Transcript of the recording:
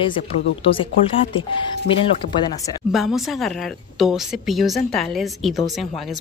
De productos de Colgate. Miren lo que pueden hacer. Vamos a agarrar dos cepillos dentales y dos enjuagues.